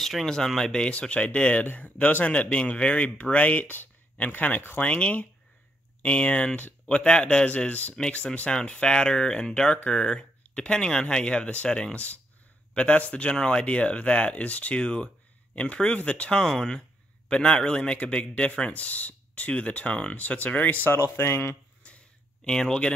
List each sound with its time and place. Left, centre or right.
0.0 s speech: centre
0.8 s a man's voice: left
3.7 s speech: left
4.8 s a man's voice: left
12.7 s a man's voice: left
16.4 s a man's voice: centre; by 20.9 s left
20.9 s speech: left
21.8 s a sound: left
22.4 s speech: centre